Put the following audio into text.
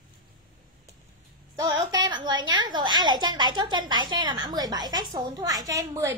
Rồi ok mọi người nhá. Rồi ai lấy chân váy chốt chân váy cho em là mã 17, cách số điện thoại cho em 10.